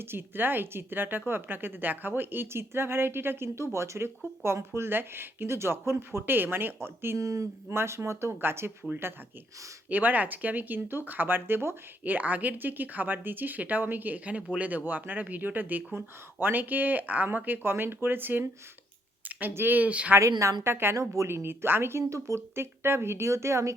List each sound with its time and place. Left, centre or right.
0.0 s a woman's voice: right
7.2 s a woman's voice: right
7.7 s a woman's voice: right
9.9 s speech: right
20.1 s a woman's voice: right